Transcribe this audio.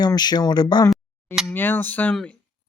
Się rybami, mięsem.